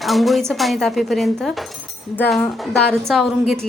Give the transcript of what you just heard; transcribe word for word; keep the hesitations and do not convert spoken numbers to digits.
आंघोळीचं पाणी तापेपर्यंत दा दारचं आवरून घेतले.